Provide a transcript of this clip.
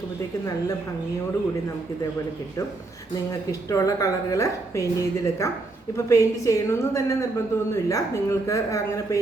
മ്പോഴത്തേക്ക് നല്ല ഭംഗിയോടുകൂടി നമുക്ക് ഇതേപോലെ കിട്ടും. നിങ്ങൾക്ക് ഇഷ്ടമുള്ള കളറുകൾ പെയിൻറ്റ് ചെയ്തെടുക്കാം. ഇപ്പോൾ പെയിൻറ്റ് ചെയ്യണമെന്ന് തന്നെ നിർബന്ധമൊന്നുമില്ല. നിങ്ങൾക്ക് അങ്ങനെ.